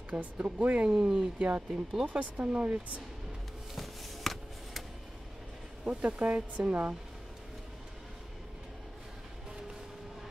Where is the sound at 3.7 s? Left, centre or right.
Centre.